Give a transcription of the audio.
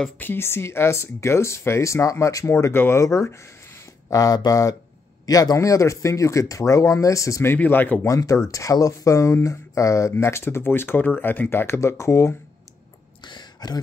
Of PCS Ghostface, not much more to go over, but yeah, the only other thing you could throw on this is maybe like a 1/3 telephone next to the Voicecoder. I think that could look cool. I don't